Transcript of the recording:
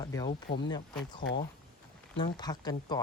เดี๋ยวผมเนี่ยไปขอ นั่งพักกันก่อน